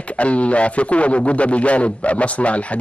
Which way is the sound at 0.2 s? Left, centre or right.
Left.